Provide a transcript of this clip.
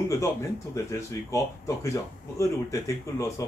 것도 멘토도 될 수 있고 또 그죠? 뭐 어려울 때 댓글로서.